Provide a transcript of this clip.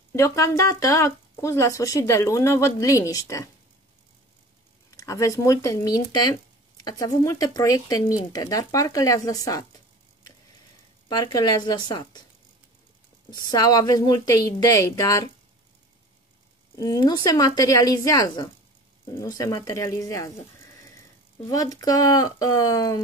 Deocamdată, acum la sfârșit de lună, văd liniște. Aveți multe în minte, ați avut multe proiecte în minte, dar parcă le-ați lăsat. Parcă le-ați lăsat. Sau aveți multe idei, dar nu se materializează. Nu se materializează. Văd că